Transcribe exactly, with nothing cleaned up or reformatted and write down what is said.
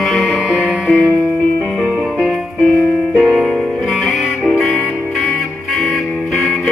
(no speech)